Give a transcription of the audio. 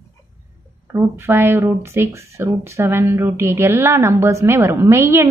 Root 5, root 6, root 7, root 8 எல்லா நம்பர்ஸுமே வரும். மெய்யெண்.